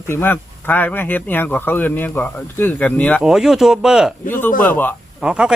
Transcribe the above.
ที่มาถ่ายมาเฮ็ดอิหยังก็เขาเอิ้นอิหยังก็คือกันนี่ละ โอ้ยูทูบเบอร์ ยูทูบเบอร์บ่ อ๋อเขา